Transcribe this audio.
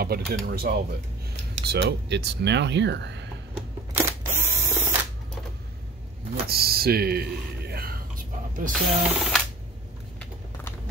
But it didn't resolve it. So it's now here. Let's see. Let's pop this out.